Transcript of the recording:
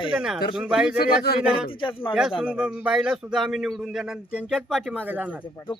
ना सुनबाई जरी असली ना, तिच्याच मागे त्या सुनबाईला सुद्धा आम्ही निवडून देणार, त्यांच्याच पाठीमागे जाणार. तो.